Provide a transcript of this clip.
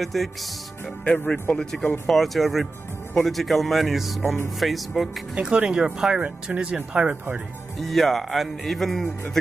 Politics, every political party, every political man is on Facebook. Including your Tunisian pirate party. Yeah, and even the